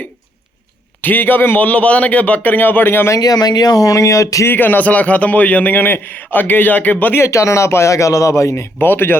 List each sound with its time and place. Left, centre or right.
1.0 s a man's voice: left
3.2 s speech: left
4.4 s a man's voice: left
7.3 s speech: left